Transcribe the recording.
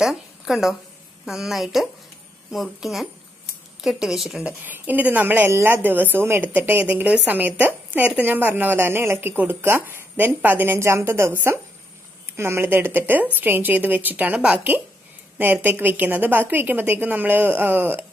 കണ്ടോ, നന്നായിട്ട് മുറുക്കി ഞാൻ കെട്ടിവെച്ചിട്ടുണ്ട്. ഇനി ഇത് നമ്മൾ എല്ലാ ദിവസവും എടുത്തിട്ട് ഏതെങ്കിലും ഒരു സമയത്ത് നേരത്തെ ഞാൻ പറഞ്ഞ പോലെ തന്നെ ഇളക്കി കൊടുക്കുക. Then 15-ാമത്തെ ദിവസം നമ്മളിത് എടുത്തിട്ട് സ്ട്രെയിൻ ചെയ്ത് വെച്ചിട്ടാണ് ബാക്കി നേരത്തേക്ക് വെക്കുന്നത്. ബാക്കി വെക്കുമ്പോഴത്തേക്കും നമ്മൾ